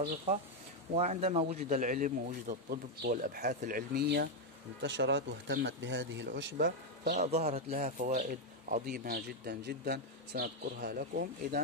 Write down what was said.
السابقة. وعندما وجد العلم ووجد الطب والأبحاث العلمية انتشرت واهتمت بهذه العشبة، فظهرت لها فوائد عظيمة جدا جدا سنذكرها لكم. إذا.